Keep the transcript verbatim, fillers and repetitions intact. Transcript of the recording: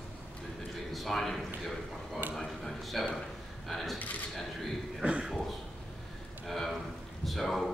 Between the signing of the Kyoto Protocol in nineteen ninety-seven and its, its entry into force. Um, so.